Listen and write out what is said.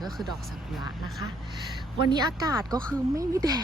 ก็คือดอกซากุระนะคะ วันนี้อากาศก็คือไม่มีแด